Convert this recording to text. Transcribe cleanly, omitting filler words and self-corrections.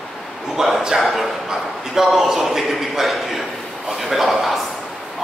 乳管的架构很慢，你不要跟我说你可以丢冰块进去，哦，你会被老板打死。